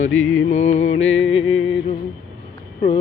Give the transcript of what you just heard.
মনের।